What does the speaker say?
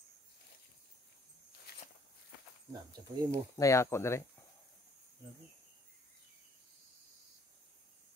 Na, sa po imo. Nayako dire.